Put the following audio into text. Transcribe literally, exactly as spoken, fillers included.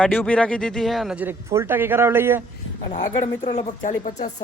ગાડી ઊભી રાખી દીધી છે અને જરીક ફૂલ ટાંકી કરાવી લઈએ. અને આગળ મિત્રો લગભગ ચાલીસ પચાસ.